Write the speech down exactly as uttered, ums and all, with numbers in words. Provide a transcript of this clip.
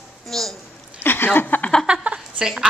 Me. No. Say,